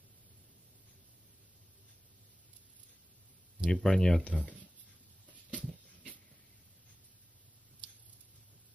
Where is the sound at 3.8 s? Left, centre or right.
Centre.